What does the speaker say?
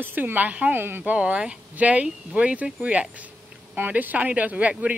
To my homeboy, Jay Breezy Reacts. On this channel, he does react videos.